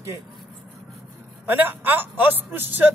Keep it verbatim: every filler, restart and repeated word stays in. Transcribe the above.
અને આ અસ્પૃશ્ય.